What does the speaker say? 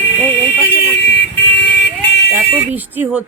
এই পাশে বসি। এত বৃষ্টি হচ্ছে।